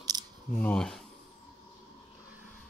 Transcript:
Noin.